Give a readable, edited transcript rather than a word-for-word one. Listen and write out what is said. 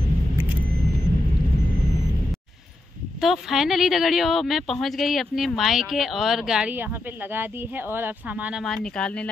तो फाइनली दगड़ियों मैं पहुंच गई अपने मायके और गाड़ी यहाँ पे लगा दी है और अब सामान वामान निकालने।